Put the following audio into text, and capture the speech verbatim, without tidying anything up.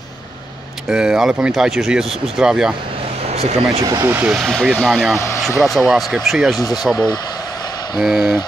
Ale pamiętajcie, że Jezus uzdrawia w sakramencie pokuty i pojednania, przywraca łaskę, przyjaźń ze sobą.